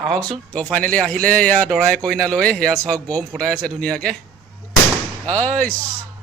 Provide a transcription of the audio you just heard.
আহকচোন। তো ফাইনেলি আহিলে এয়া দৰাই কইনা লৈ। সেয়া চাওক, বম ফুটাই আছে ধুনীয়াকৈ। আইচ।